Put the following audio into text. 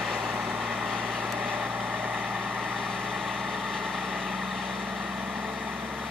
(no speech)